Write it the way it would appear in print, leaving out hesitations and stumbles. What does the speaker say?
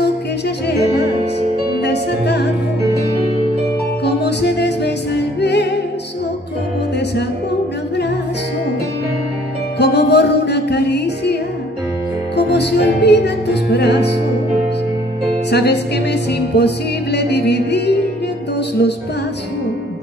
Que ya llevas desatado, cómo se desbesa el beso, cómo deshago un abrazo, cómo borro una caricia, cómo se olvidan tus brazos. Sabes que me es imposible dividir en dos los pasos.